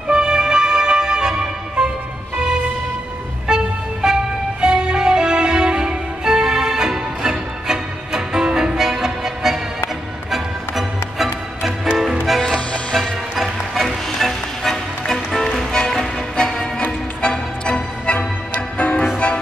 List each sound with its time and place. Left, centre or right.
0.1 s music: centre
12.9 s music: centre; by 19.0 s left